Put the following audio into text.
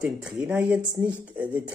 Den Trainer jetzt nicht. Der